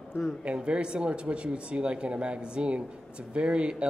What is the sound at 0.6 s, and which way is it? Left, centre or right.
Speech, right.